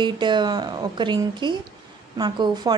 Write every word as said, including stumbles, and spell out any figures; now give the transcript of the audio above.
Eight ఒక రింగ్కి నాకు.